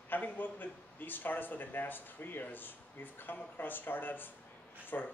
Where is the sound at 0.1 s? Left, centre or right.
Left.